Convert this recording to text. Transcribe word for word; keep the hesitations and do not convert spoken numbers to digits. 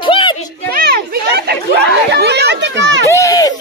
Crutch! Yes! We got the crutch! We got the crutch!